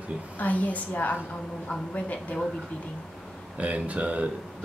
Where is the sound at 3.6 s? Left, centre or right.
Right.